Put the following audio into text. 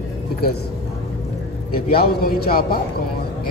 Because if y'all was gonna eat y'all popcorn.